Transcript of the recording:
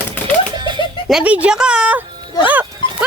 Na-video ko! Oh!